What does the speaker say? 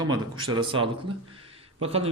Kuşlara sağlıklı. Bakalım.